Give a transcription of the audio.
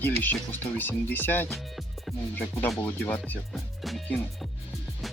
Удилище по 180. Ну, вже куди було діватися, то накинув.